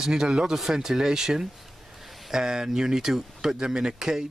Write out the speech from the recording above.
Need a lot of ventilation and you need to put them in a cage.